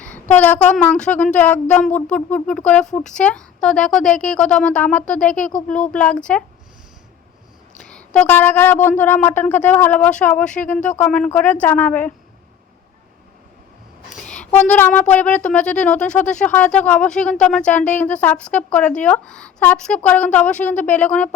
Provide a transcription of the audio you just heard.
তো দেখো মাংস কিন্তু একদম বুটবুট বুটবুট করে ফুটছে। তো দেখো দেখেই কত আমার তো দেখেই খুব লোভ লাগছে। তো কারা কারা বন্ধুরা মাটন খেতে ভালোবাসো অবশ্যই কিন্তু কমেন্ট করে জানাবে। বন্ধুরা, আমার পরিবারে তোমরা যদি নতুন সদস্য হয়ে থাকো অবশ্যই কিন্তু আমার চ্যানেলটি কিন্তু সাবস্ক্রাইব করে দিও। সাবস্ক্রাইব করে কিন্তু অবশ্যই কিন্তু বেল আইকনে।